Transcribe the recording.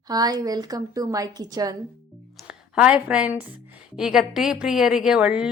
Hi, welcome to my kitchen. Hi friends, ಈಗ tea ಪ್ರಿಯರಿಗೆ ಒಳ್ಳೆ.